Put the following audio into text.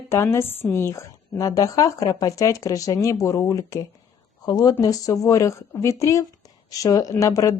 Тане сніг, на дахах крапотять крижані бурульки. Холодних суворих вітрів, що